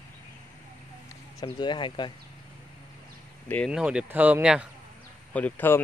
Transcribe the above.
150 hai cây. Đến hồ điệp thơm nha. Hồ điệp thơm.